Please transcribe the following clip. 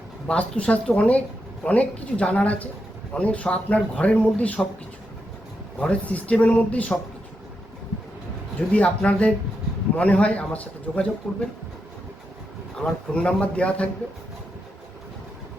বাস্তুশাস্ত্র অনেক অনেক কিছু জানার আছে, অনেক আপনার ঘরের মধ্যেই সব কিছু, ঘরের সিস্টেমের মধ্যেই সব কিছু। যদি আপনাদের মনে হয় আমার সাথে যোগাযোগ করবেন, আমার ফোন নাম্বার দেওয়া থাকবে।